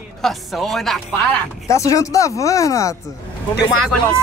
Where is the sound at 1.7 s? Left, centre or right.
Left.